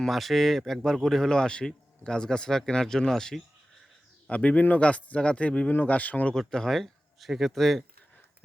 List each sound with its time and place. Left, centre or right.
0.0 s speech: centre
4.3 s speech: left
6.3 s speech: centre